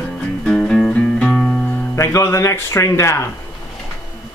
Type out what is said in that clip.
Then go to the next string down.